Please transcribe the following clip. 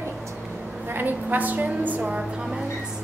Are there any questions or comments?